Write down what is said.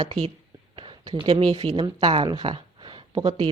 อาทิตย์ ถึงจะมีสีน้ำตาลค่ะ ปกติ